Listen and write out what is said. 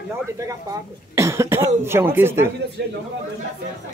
Não, tem que pegar faca. Chama aqui, Estevão.